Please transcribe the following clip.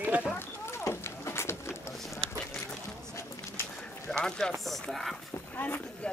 Stop.